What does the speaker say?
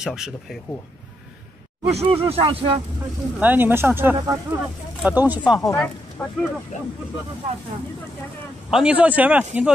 小时的陪护。扶叔叔上车。来，你们上车，把东西放后面。把叔叔，扶叔叔上车。好，你坐前面，你坐。